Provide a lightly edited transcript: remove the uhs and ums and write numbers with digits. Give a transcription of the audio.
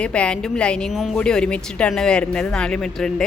പാൻറ്റും ലൈനിങ്ങും കൂടി ഒരുമിച്ചിട്ടാണ് വരുന്നത്. 4 മീറ്റർ ഉണ്ട്.